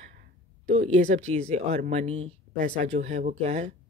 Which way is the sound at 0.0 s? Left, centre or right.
Right.